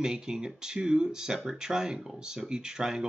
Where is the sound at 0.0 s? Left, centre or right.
Centre.